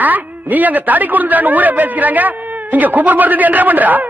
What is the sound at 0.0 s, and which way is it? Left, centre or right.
A man's voice, right.